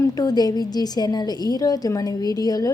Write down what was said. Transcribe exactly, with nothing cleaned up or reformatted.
To Deviji channel. ఈరోజు మన వీడియోలో.